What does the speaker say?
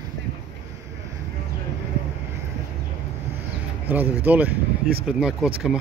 Radovi dole, ispred na kockama.